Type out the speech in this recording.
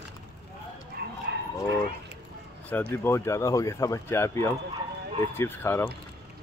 और सर्दी बहुत ज़्यादा हो गया था, मैं चाय पिया हूँ, एक चिप्स खा रहा हूँ।